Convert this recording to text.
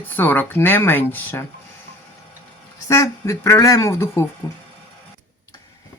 40, не менше. Все, відправляємо в духовку.